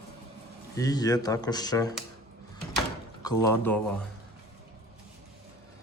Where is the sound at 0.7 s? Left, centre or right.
Centre.